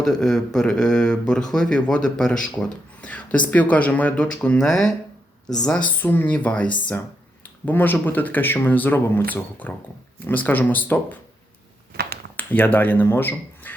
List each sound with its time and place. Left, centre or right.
0.0 s speech: centre
4.4 s speech: centre
5.8 s speech: left
12.4 s speech: left